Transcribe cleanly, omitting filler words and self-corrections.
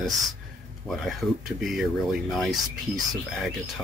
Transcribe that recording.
This, what I hope to be a really nice piece of agatite.